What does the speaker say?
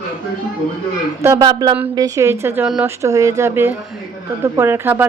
তো ভাবলাম বেশি হয়েছে যখন নষ্ট হয়ে যাবে, তো দুপুরের খাবার।